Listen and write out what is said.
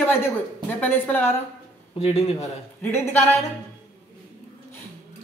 भाई देखो, मैं पहले इस पे लगा रहा हूँ, रीडिंग दिखा रहा है, रीडिंग दिखा रहा है ना।